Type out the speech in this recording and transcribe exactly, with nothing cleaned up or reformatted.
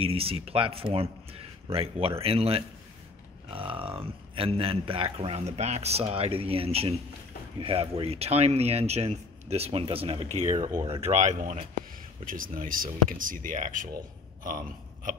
D C platform, right water inlet. Um, and then back around the back side of the engine, you have where you time the engine. This one doesn't have a gear or a drive on it, which is nice, so we can see the actual um, up.